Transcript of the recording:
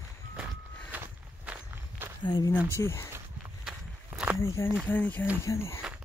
Бинам чи. Кани, кани, кани, кани, кани.